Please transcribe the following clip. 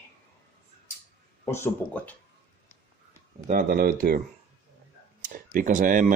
Ossopukot. Ja täältä löytyy pikkasen.